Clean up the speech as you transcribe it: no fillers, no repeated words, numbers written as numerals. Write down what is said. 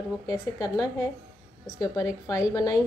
वो कैसे करना है उसके ऊपर एक फ़ाइल बनाई।